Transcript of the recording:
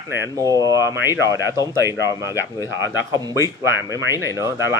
Này anh mua máy rồi, đã tốn tiền rồi mà gặp người thợ người ta không biết làm cái máy này nữa, người ta làm.